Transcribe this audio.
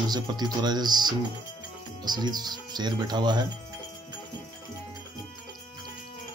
से प्रतीत हो रहा है सिंह असली शेर बैठा हुआ है।